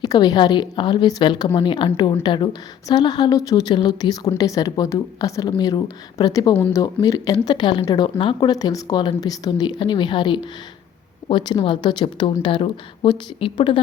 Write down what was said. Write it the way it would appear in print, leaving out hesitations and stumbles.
ఇక Vihari always welcome అని అంటూ ఉంటాడు. సలహాలు సూచనలు తీసుకుంటే సరిపోదు, అసలు మీరు ప్రతిభ ఉందో, మీరు ఎంత టాలెంటెడో నాకు కూడా తెలుసుకోవాలనిపిస్తుంది అని విహారీ వచ్చిన వాళ్ళతో చెప్తూ ఉంటారు. వచ్చి ఇప్పుడు.